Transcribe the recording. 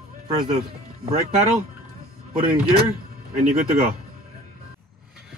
Press the brake pedal, put it in gear, and you're good to go.